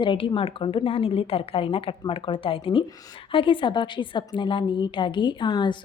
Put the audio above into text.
Ready ಮಾಡಿಕೊಂಡು ನಾನಿಲ್ಲಿ ತರಕಾರಿನ ಕಟ್ ಮಾಡ್ಕೊಳ್ತಾ ಇದ್ದೀನಿ. ಹಾಗೆ ಸಬ್ಬಾಕ್ಷಿ ಸೊಪ್ಪನ್ನೆಲ್ಲ ನೀಟಾಗಿ.